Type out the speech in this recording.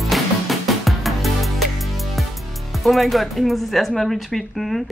Oh mein Gott, ich muss es erstmal retweeten.